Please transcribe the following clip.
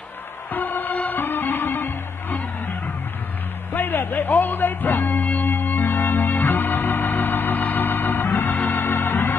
Play that. They tell.